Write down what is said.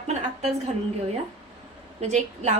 आपण आत्ताच घालून घेऊया, म्हणजे एक लाव.